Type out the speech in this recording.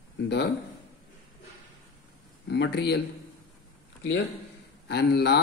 The material. Clear? And last.